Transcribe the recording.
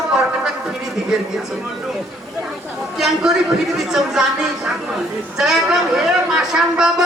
বরকাটা ফিরি দিবেন গেছি। কেন করে ফিরে দিচ্ছ জানিস? যাই এখন হে মাসান বাবা।